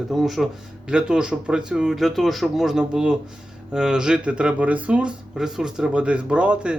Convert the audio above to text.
Тому що для того, щоб можна було жити, треба ресурс. Ресурс треба десь брати.